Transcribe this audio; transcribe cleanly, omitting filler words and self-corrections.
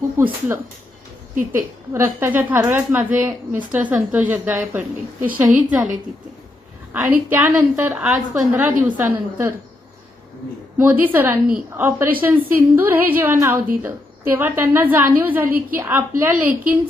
पुसलं. तिथे रक्ताच्या थारोळ्यात माझे मिस्टर संतोष जगदाळे पडले, ते शहीद झाले तिथे. आणि त्यानंतर आज 15 दिवसानंतर मोदी सरांनी ऑपरेशन सिंदूर हे जेव्हा नाव दिलं, तेव्हा त्यांना जाणीव झाली की आपल्या लेकींचं.